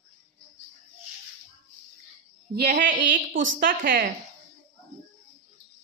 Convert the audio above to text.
यह एक पुस्तक है।